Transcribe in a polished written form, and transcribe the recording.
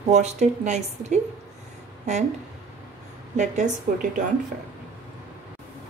Washed it nicely and let us put it on fire.